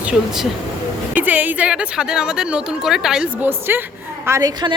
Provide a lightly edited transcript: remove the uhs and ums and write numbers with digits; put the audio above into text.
চলছে। এই যে এই জায়গাটা ছাদের আমাদের নতুন করে টাইলস বসছে, আর এখানে।